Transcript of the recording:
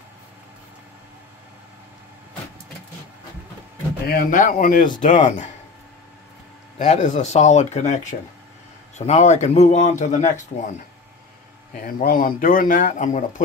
And that one is done. That is a solid connection. So now I can move on to the next one. And while I'm doing that, I'm going to put